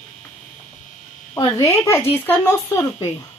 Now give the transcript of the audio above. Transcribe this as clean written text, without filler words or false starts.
और रेट है जी इसका 900 रुपये।